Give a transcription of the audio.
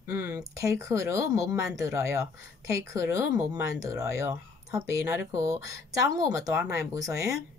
케이크를 못 만들어요. 케이크를 못 만들어요. ဟုတ်ပြီနောက်တစ်ခုကျောင်းကိုမသွားနိုင်ဘူးဆိုရင်။